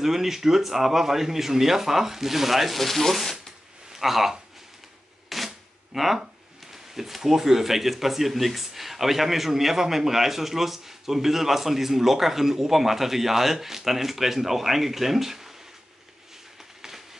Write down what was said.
Persönlich stört's aber, weil ich mir schon mehrfach mit dem Reißverschluss, aha, na, jetzt Vorführeffekt, jetzt passiert nichts. Aber ich habe mir schon mehrfach mit dem Reißverschluss so ein bisschen was von diesem lockeren Obermaterial dann entsprechend auch eingeklemmt.